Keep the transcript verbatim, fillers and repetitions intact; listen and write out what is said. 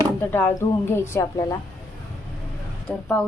नंतर डाळ धुवून घ्यायची आपल्याला. तर पाहू.